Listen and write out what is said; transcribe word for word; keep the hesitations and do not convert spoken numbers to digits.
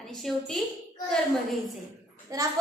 आणि शेवटी कर्म घ्यायचे. तर आपण.